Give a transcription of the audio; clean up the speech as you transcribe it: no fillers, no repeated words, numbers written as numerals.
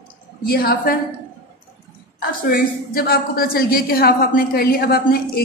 ये हाफ है। अब स्टूडेंट्स जब आपको पता चल गया कि हाफ आपने कर लिया, अब आपने एक।